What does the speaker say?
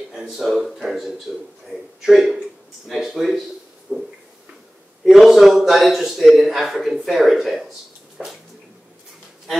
And so it turns into a tree. Next, please. He also got interested in African fairy tales.